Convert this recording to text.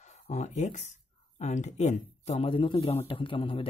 X and N. তো আমাদের নতুন গ্রামারটা এখন কেমন হবে?